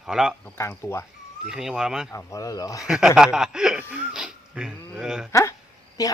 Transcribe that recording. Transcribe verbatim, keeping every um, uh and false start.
พอแล้ว ตรงกลางตัว กินแค่นี้พอแล้วมั้ง อ้าวพอแล้วเหรอ เออ ฮะ